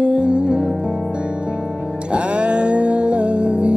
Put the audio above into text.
I love.